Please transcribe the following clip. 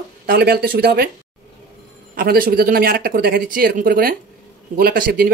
তাহলে বেলতে সুবিধা হবে। আপনাদের সুবিধার জন্য আমি আরেকটা করে দেখাই দিচ্ছি। এরকম করে করে গোল একটা শেপ দিয়ে।